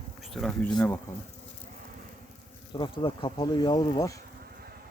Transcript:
Şu taraf yüzüne bakalım. Bu tarafta da kapalı yavru var.